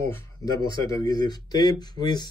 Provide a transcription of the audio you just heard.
Double-sided adhesive tape with